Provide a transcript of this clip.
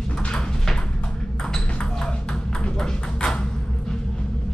Good push.